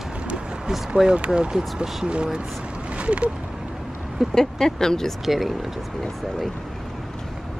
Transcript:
The spoiled girl gets what she wants. I'm just kidding. I'm just being silly.